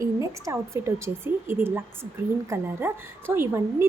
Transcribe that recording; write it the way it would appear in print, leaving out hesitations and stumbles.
ఈ next outfit వచ్చేసి ఇది Lux green colour. So ఇవన్నీ.